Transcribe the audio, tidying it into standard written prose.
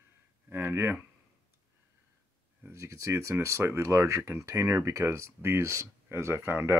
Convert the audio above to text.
And yeah, as you can see, it's in a slightly larger container because these, as I found out,